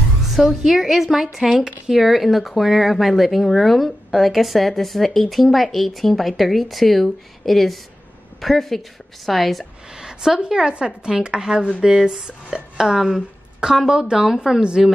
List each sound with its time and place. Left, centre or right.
0.3 s a woman's voice: centre
9.9 s a sound: centre
10.4 s a woman's voice: centre